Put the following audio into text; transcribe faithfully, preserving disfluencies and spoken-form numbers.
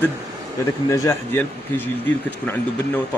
هذاك النجاح ديالك وكيجي لذيذ وكتكون عنده بنه.